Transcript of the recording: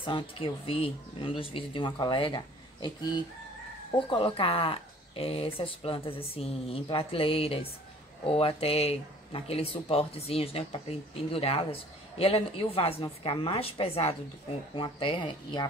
Que eu vi num dos vídeos de uma colega é que por colocar essas plantas assim em prateleiras ou até naqueles suportezinhos, né, para pendurá-las, e o vaso não ficar mais pesado com a terra e a